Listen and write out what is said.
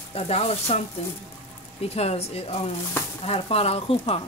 a dollar something because I had a $5 coupon.